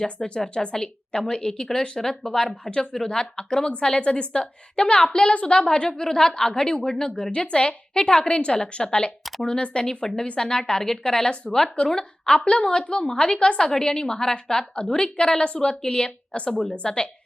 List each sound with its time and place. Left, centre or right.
0.3 s a woman's voice: centre
5.3 s a woman's voice: left
5.5 s a woman's voice: left